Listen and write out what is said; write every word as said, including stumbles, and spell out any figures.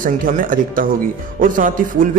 संख्या में अधिकता होगी और साथ ही फूल भी।